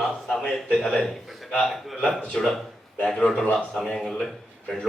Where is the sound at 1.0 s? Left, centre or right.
Centre.